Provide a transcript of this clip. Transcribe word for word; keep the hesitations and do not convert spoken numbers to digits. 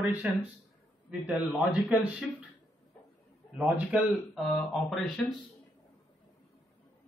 Operations with a logical shift, logical uh, operations.